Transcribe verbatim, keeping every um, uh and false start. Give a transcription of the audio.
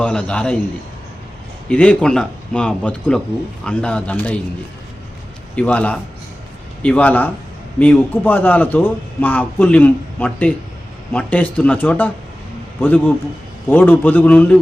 ఇవాళ దారైంది. ఇదే కొండ మా బతుకులకు అండా దండయింది. ఇవాళ ఇవాళ మీ ఉక్కుపాదాలతో మా హక్కుల్ని మట్టే మట్టేస్తున్న చోట పొదుగు పోడు పొదుగు నుండి.